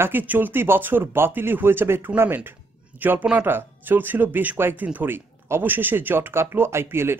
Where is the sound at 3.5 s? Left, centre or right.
Right.